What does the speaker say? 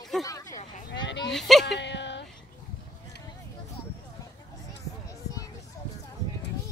Ready, smile.